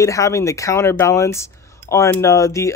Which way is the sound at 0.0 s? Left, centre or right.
Centre.